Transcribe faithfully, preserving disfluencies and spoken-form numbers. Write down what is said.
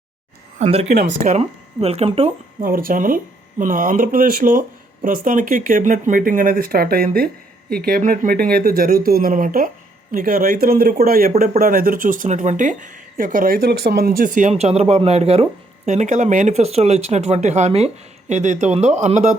అందరికీ నమస్కారం. Welcome to our channel. మన ఆంధ్రప్రదేశ్లో ప్రస్తుతానికి కేబినెట్ మీటింగ్ అనేది స్టార్ట్ అయింది. ఈ కేబినెట్ మీటింగ్ అయితే జరుగుతూ ఉందన్నమాట. ఇక రైతులందరూ కూడా ఎప్పుడెప్పుడు అని ఎదురు చూస్తున్నటువంటి ఈ యొక్క రైతులకు సంబంధించి సీఎం చంద్రబాబు నాయుడు గారు ఎన్నికల మేనిఫెస్టోలో ఇచ్చినటువంటి హామీ ఏదైతే ఉందో అన్నదాత.